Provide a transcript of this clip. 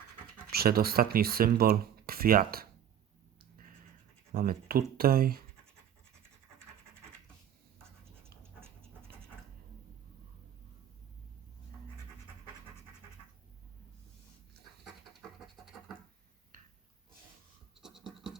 Przedostatni symbol, kwiat. Mamy tutaj.